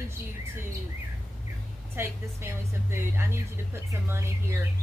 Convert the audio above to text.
Need you to take this family some food. I need you to put some money here.